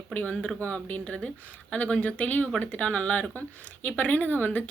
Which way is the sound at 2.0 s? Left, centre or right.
Left.